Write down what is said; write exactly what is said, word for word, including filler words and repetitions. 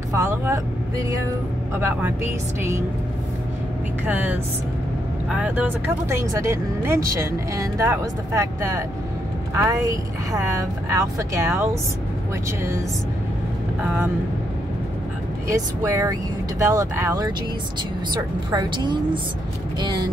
Follow-up video about my bee sting, because I, there was a couple things I didn't mention, and that was the fact that I have alpha gals, which is um, it's where you develop allergies to certain proteins in